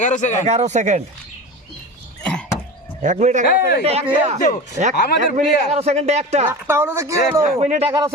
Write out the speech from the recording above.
11 second. 11 second. 1 minute 11 সেকেন্ডে একটা। আমাদের 1 মিনিট 11 সেকেন্ডে একটা। একটা হলো তো কি হলো? 1 মিনিট 11।